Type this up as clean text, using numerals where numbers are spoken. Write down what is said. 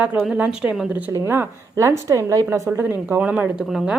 வந்து lunch time வந்துருச்சு இல்லைங்களா? லஞ்ச் டைமில் இப்போ நான் சொல்கிறது நீங்கள் கவனமாக எடுத்துக்கணுங்க.